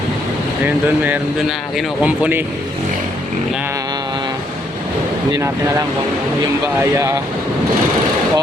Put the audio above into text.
Ayun doon, meron doon na kinukumpuni na hindi natin alam kung yung ba ay.